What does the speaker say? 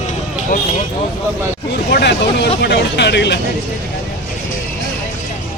ஒரு போட்டோ, ஒரு போட்டோ கூட எடுக்கல.